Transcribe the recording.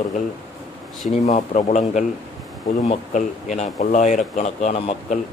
Cinema பிரபலங்கள், பொதுமக்கள் என பல்லாயிரக்கணக்கான மக்கள்.